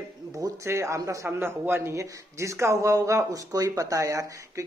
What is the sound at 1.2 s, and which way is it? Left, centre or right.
Speech, right.